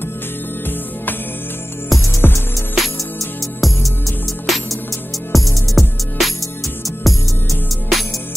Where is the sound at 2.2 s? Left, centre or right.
Left.